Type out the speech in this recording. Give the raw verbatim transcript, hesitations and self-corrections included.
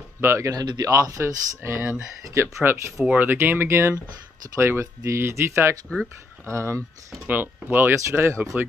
But gonna head to the office and get prepped for the game again to play with the D FACS group. Um, well, well yesterday, hopefully.